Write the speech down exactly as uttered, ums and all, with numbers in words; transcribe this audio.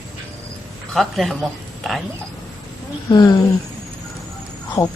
คักเลยหมอตายแล้ว อืม หก